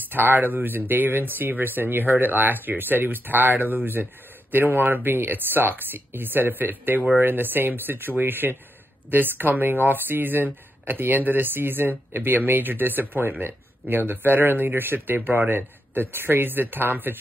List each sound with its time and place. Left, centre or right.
0.1 s speech: right